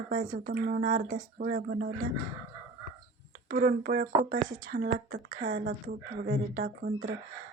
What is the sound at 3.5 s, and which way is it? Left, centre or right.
Speech, right.